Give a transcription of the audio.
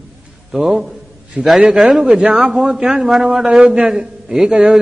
તો સીતાજીએ કહેલું કે જ્યાં આપ હો ત્યાં જ મારા માટે અયોધ્યા છે. એક જ અયોધ્યા.